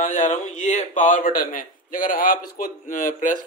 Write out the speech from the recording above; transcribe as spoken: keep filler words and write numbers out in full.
जा रहा हूँ, ये पावर बटन है। अगर आप इसको प्रेस।